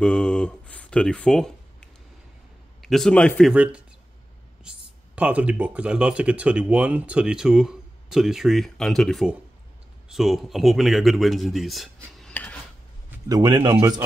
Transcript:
Number 34. This is my favorite part of the book because I love ticket 31, 32, 33, and 34. So I'm hoping to get good wins in these. The winning numbers